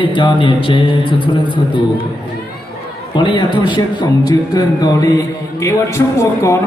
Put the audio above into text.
Cho nè chế xuất xuất lên xuất tù bỏ lấy nhà thông xe cổng chữ cơn cầu đi kế hoạch chung của con.